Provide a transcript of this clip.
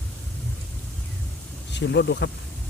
ชิมรสดูครับ